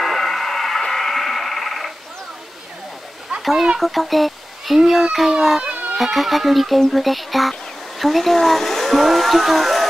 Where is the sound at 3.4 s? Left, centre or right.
Centre.